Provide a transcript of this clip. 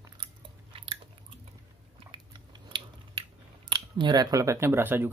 Ini red velvetnya berasa juga.